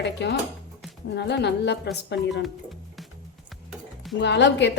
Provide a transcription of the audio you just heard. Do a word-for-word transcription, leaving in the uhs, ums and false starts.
கிடைக்கும். அதனால் நல்லா ப்ரெஸ் பண்ணிடணும். உங்கள் அளவுக்கு ஏற்ற.